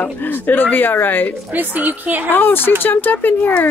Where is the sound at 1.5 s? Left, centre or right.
Right.